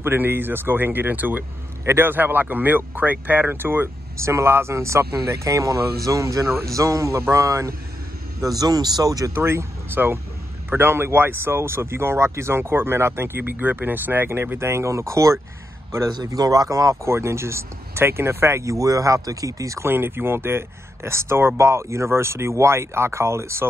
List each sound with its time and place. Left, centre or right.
0.0 s speech: right
8.4 s speech: right
9.3 s speech: right
16.3 s speech: right
16.9 s speech: right
18.6 s speech: right
19.8 s speech: right